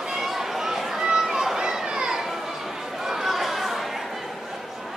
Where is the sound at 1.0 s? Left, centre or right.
Centre.